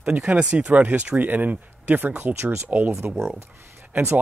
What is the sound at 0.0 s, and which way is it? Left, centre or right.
Speech, right.